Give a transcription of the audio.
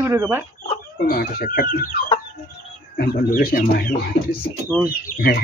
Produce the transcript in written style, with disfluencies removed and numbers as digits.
Udah, Pak. 550. Ampun lurus nyamai 500. Oh.